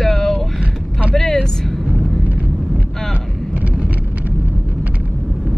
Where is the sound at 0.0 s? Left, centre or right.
Centre.